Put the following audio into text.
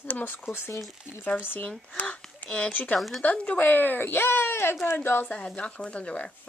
The most cool thing you've ever seen. And she comes with underwear. Yay! I've got dolls that have not come with underwear.